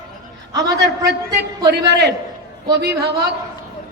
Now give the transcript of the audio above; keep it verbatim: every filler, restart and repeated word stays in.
আমাদের প্রত্যেক পরিবারের অভিভাবক।